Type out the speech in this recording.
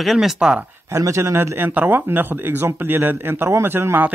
غير المسطره. بحال مثلا هاد ال N 3، ناخذ exemple ديال هاد ال N 3 مثلا ما.